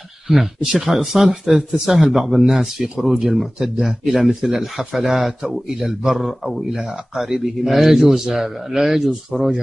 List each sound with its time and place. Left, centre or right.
0.3 s speech: centre
3.5 s speech: centre
3.8 s speech: centre